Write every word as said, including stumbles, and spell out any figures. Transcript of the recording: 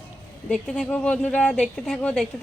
দেখতে থাকো বন্ধুরা, দেখতে থাকো, দেখতে।